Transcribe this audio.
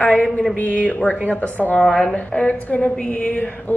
I am gonna be working at the salon and it's gonna be a